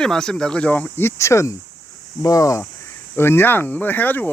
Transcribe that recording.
많습니다. 그죠? 이천, 뭐 언양 뭐 해가지고.